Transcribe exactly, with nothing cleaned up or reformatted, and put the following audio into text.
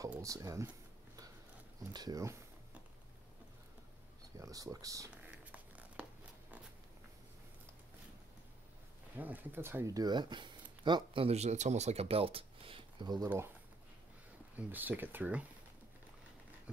Holes in. One, two. See how this looks. Yeah, I think that's how you do it. Oh, and there's, it's almost like a belt. You have a little thing to stick it through.